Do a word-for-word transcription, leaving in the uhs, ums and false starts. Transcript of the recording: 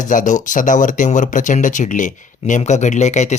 जाधव सदावर्तेंवर प्रचंड चिडले. नेमकं घडलंय काय ते.